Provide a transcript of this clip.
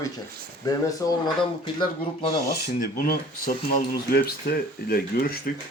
Tabii ki. BMS olmadan bu piller gruplanamaz. Şimdi bunu satın aldığımız web site ile görüştük.